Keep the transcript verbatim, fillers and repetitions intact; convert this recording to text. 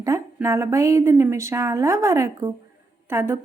నలభై ఐదు నిమిషాల వరకు. తదుపరి.